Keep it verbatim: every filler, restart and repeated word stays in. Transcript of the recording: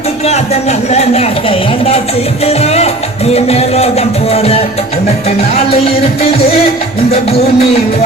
காத நல்ல நாக்க ஏண்டா சீக்கிரம் நீ மேலோகம் போற? உனக்கு நாளை இருக்குது இந்த பூமி.